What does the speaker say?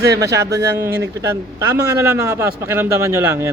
Kasi masyado niyang hinigpitan. Tamang ano lang mga paps, pakiramdaman nyo lang. Yan.